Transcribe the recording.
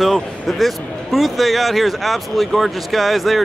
So this booth they got here is absolutely gorgeous, guys. They are